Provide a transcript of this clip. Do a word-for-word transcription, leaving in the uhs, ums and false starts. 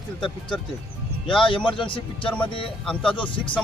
त्या पिक्चरचे. या इमर्जन्सी पिक्चरमध्ये आमचा जो शीख.